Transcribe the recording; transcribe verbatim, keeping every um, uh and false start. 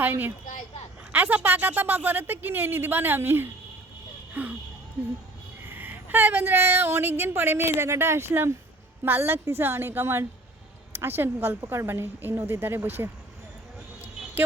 খাইনি। আচ্ছা, পাকাতা বাজারেতে কিনে এনে দিবানে আমি। হ্যাঁ বন্ধুরা, অনেকদিন পরে আমি এই জায়গাটা আসলাম, ভাল লাগতেছে অনেক আমার। আসেন, গল্প করবানে এই নদীর ধারে বসে। কেউ।